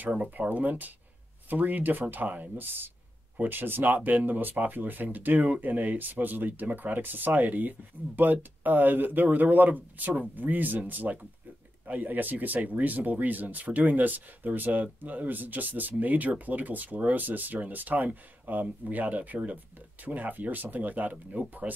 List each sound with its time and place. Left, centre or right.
0.0 s speech: right